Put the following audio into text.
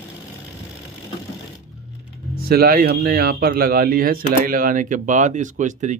सिलाई हमने यहाँ पर लगा ली है। सिलाई लगाने के बाद इसको इस तरीके।